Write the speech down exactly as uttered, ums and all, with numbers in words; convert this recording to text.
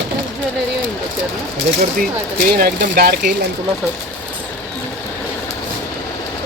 Jewellery होईल त्याच्यावर ना. त्याच्यावरती ते ना एकदम डार्क येईल आणि तुला असं.